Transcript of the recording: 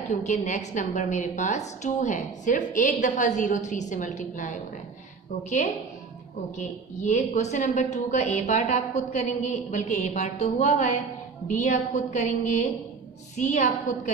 क्योंकि next number मेरे पास 2 है, सिर्फ एक दफ़ा 0 3 से मल्टीप्लाई हो रहा है। ओके ओके, ये क्वेश्चन नंबर 2 का ए पार्ट आप खुद करेंगे, बल्कि ए पार्ट तो हुआ हुआ है, बी आप खुद करेंगे, सी आप खुद।